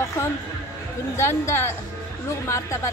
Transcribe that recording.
Ilohim bundanda ulug' martaba.